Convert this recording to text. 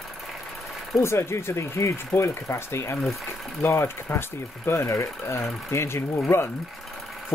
Also, due to the huge boiler capacity and the large capacity of the burner, the engine will run.